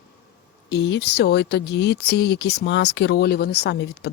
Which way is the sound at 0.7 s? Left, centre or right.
Left.